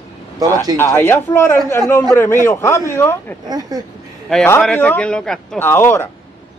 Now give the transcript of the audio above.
Todos los chinches. Ahí aflora el nombre mío, rápido. Ahí aparece quien lo castó. Ahora.